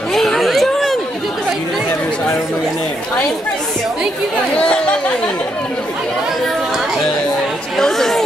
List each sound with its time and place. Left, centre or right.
0.1 s a sound: centre
4.6 s chatter: centre
7.7 s chatter: centre